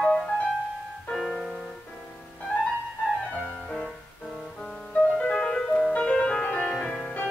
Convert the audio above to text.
(no speech)